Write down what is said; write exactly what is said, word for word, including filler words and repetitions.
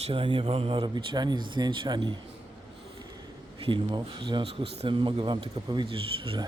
Kościele nie wolno robić ani zdjęć, ani filmów. W związku z tym mogę Wam tylko powiedzieć, że